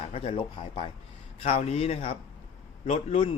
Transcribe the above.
ก็จะลบหายไป คราวนี้นะครับ รถรุ่น